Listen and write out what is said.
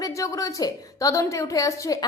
যোগ রয়েছে। তদন্তে উঠে আসছে।